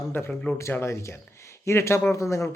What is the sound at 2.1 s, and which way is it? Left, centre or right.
Speech, left.